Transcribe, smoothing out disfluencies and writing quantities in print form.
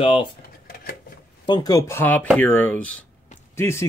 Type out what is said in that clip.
Funko Pop Heroes, DC.